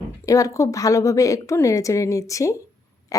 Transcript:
এবার খুব ভালোভাবে একটু নেড়েচেড়ে নিচ্ছি।